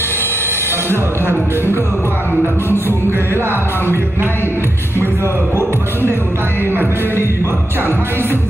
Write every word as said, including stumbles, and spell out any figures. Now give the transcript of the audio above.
Tám giờ thần đến cơ quan, đặt mông xuống ghế là làm việc ngay. Mười giờ cốt vẫn đều tay, mải mê đi bớt chẳng hay sự.